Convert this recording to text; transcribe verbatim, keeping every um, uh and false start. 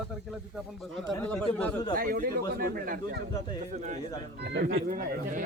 तारखेला तिथे आपण बसणार. तिथे बसूच आपण, तिथे बसू. दोन शब्द आता हे हे झालं.